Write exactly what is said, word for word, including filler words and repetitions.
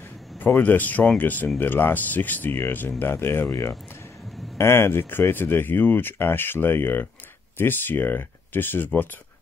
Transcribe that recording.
Probably the strongest in the last sixty years in that area. And it created a huge ash layer. This year, this is what